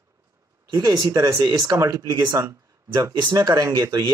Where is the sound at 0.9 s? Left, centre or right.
Right.